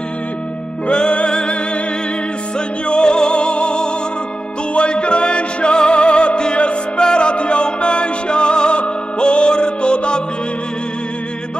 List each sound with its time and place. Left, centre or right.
0.8 s music: left
2.9 s music: left